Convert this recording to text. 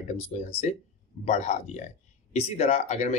Items को यहाँ से बढ़ा दिया है। इसी तरह अगर मैं